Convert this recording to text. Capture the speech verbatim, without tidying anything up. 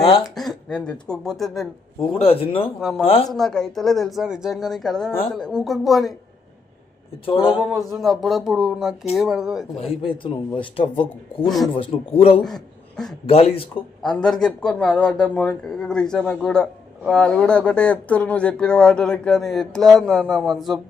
నేను తెచ్చుకోకపోతే నేను ఊకుడా జిన్ను? నా మనసు నాకు అయితలే తెలుసా, నిజంగా నీకు అర్థమైతలే. ఊకకపోని కోపం వస్తుంది అప్పుడప్పుడు, నాకు ఏం అర్థం. అయిపోతున్నావు. ఫస్ట్ అవ్వకు, కూల్ ఉండు ఫస్ట్. నువ్వు కూల్ అవ్వు, గాలి తీసుకో. అందరికి చెప్పుకొని బాధపడ్డాం, మనకి రీసన్ కూడా వాళ్ళు కూడా ఒకటే చెప్తారు నువ్వు చెప్పిన మాటలకు. కానీ ఎట్లా నా నా మనసు.